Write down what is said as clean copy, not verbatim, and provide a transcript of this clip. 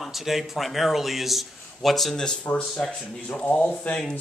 Today primarily is what's in this first section. These are all things.